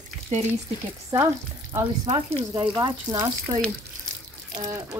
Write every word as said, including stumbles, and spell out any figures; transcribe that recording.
Karakteristike psa, ali svaki uzgajivač nastoji e,